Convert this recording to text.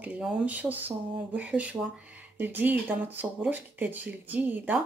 اليوم chaussons بحشوه لذيذة، ما تصوروش كي كتجي لذيذة.